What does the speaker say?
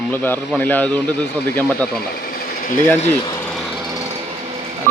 നമ്മൾ വേറൊരു പണിയിലായതുകൊണ്ട് ഇത് ശ്രദ്ധിക്കാൻ പറ്റാത്തതുകൊണ്ടാണ്. ഇല്ലെങ്കിൽ ഞാൻ ചെയ്യും.